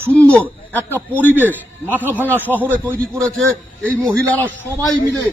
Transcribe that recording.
সুন্দর একটা পরিবেশ মাথাভাঙা শহরে তৈরি করেছে এই মহিলারা সবাই মিলে।